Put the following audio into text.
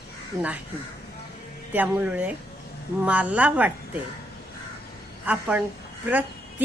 नाही. त्यामुळे मला वाटते आपण प्रत्येक.